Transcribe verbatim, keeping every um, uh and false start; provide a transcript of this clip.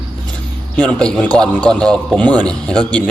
โยนลงไปอีกเป็นก้อนเป็นก้อนทอผมมือนี่ให้เขากิน